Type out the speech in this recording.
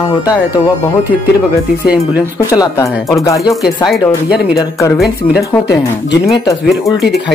होता है तो वह बहुत ही तीव्र गति से एम्बुलेंस को चलाता है। और गाड़ियों के साइड और रियर मिरर कर्वेंस मिरर होते हैं, जिनमें तस्वीर उल्टी दिखाई।